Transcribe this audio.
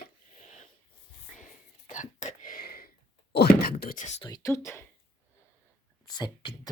Так. О, так, доця, стой тут. Це під.